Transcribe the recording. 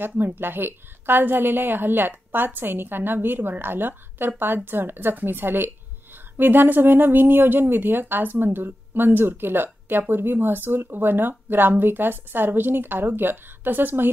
म्हटलं आहे. काल झालेल्या या हल्ल्यात 5 सैनिकांना वीरमरण आलं तर 5 जण जखमी झाले. विधानसभेनं विनियोजन विधेयक आज मंजूर केलं. त्यापूर्वी महसूल, वन, ग्रामविकास, सार्वजनिक आरोग्य तसंच महिला.